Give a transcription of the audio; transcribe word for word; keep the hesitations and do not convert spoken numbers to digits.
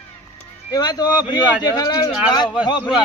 એ વાત હોભળી પીવા દે, હાલો, જેઠાલાલ, વાત વસ્તુ હોભળી.